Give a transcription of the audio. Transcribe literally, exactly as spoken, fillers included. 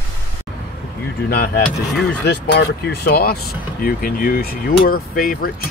You do not have to use this barbecue sauce. You can use your favorite.